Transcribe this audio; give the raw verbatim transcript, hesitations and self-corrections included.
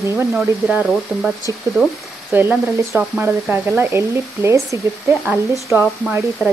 ನೀವೇ ನೋಡಿದ್ದೀರಾ, ರೋಡ್ ತುಂಬ ಚಿಕ್ಕದು. So ಎಲ್ಲಂದ್ರಲ್ಲಿ stop ಮಾಡೋದಕ್ಕಾಗಲ್ಲ. ಎಲ್ಲಿ ಪ್ಲೇಸ್ ಸಿಗುತ್ತೆ ಅಲ್ಲಿ ಸ್ಟಾಪ್ ಮಾಡಿ ಈ ಥರ.